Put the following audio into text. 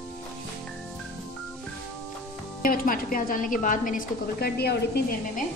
टमाटर प्याज डालने के बाद मैंने इसको कवर कर दिया और इतनी देर में मैं